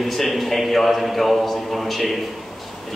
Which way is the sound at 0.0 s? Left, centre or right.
Centre.